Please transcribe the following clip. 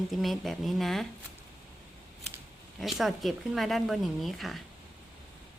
ติเมตรแบบนี้นะ แล้วสอดเก็บขึ้นมาด้านบนอย่างนี้ค่ะ